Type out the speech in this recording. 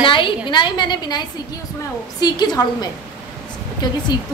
बिनाई मैंने बिनाई सीखी उसमें, वो सीख के झाड़ू में, क्योंकि सीख तो।